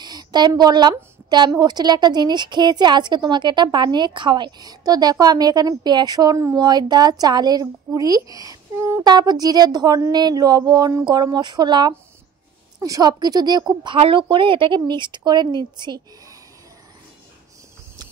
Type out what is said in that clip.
তাই আমি বললাম, তাই আমি হোস্টেলে একটা জিনিস খেয়েছি, আজকে তোমাকে এটা বানিয়ে খাওয়াই। তো দেখো আমি এখানে বেসন, ময়দা, চালের গুঁড়ি, তারপর জিরে, ধনে, লবণ, গরম মশলা সব কিছু দিয়ে খুব ভালো করে এটাকে মিক্সড করে নিচ্ছি।